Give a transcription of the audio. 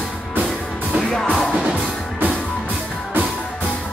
Ja.